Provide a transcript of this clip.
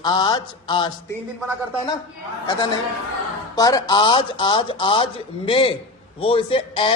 आज आज 3 दिन मना करता है ना, कहता नहीं, पर आज आज आज में वो इसे।